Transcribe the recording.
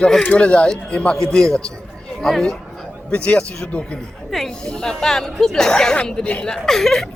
যখন চলে যায় এই মাকে দিয়ে গেছে, আমি বেঁচে আছি শুধু ওকে নিয়ে। Thank you পাপা, আমি খুব লাকি আলহামদুলিল্লাহ।